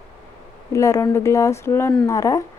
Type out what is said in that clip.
ఇలా 2 గ్లాసులున్నర.